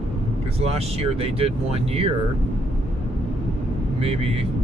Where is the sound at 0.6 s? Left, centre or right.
Right.